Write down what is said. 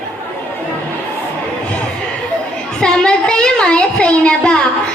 സമർത്ഥയുമായ Zainaba.